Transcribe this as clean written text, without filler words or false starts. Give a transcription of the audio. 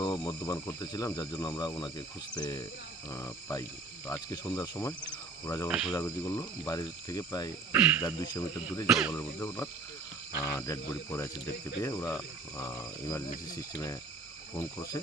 মদ্যপান করতেছিলাম, যার জন্য আমরা ওনাকে খুঁজতে পাইনি। তো আজকে সন্ধ্যার সময় ওরা যখন খোঁজাখুঁজি করলো, বাড়ির থেকে প্রায় 150-200 মিটার দূরে জঙ্গলের মধ্যে ওনার ডেড বডি পড়ে আছে দেখতে পেয়ে ওরা ইমার্জেন্সি সিস্টেমে ফোন করছে।